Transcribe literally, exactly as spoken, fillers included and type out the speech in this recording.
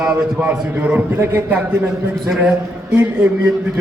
Daveti arz ediyorum. Plaket takdim etmek üzere İl Emniyet Müdürü.